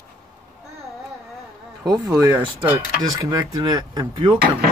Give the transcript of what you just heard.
Hopefully I start disconnecting it and fuel comes.